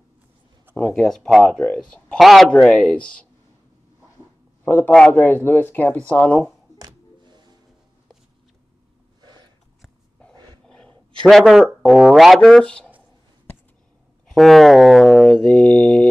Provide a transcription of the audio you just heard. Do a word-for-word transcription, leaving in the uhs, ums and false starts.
I'm gonna guess Padres. Padres. For the Padres, Luis Campusano. Trevor Rogers for the